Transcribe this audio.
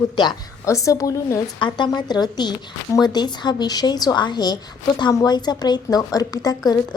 होत्या. असं बोलूनच आता मात्र ती मध्येच हा विषय जो आहे तो थांबवायचा प्रयत्न अर्पिता करत.